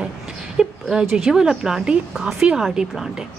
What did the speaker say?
ये जो ये वाला प्लांट है ये काफ़ी हार्डी प्लांट है।